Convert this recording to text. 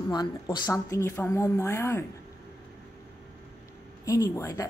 Or something if I'm on my own. Anyway, that